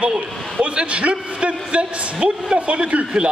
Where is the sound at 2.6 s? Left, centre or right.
Right.